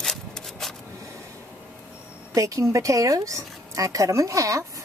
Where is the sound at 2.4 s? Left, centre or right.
Right.